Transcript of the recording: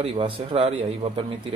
Y va a cerrar y ahí va a permitir.